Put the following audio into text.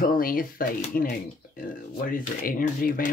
It's like, you know, what is it, energy